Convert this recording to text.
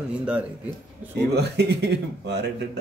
नींद आ रही थी। मारे।